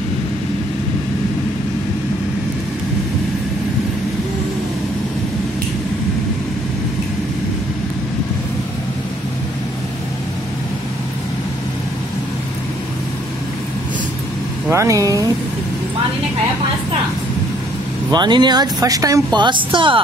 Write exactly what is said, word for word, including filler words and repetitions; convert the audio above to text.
वानी वानी ने खाया पास्ता। वानी ने आज first time pasta.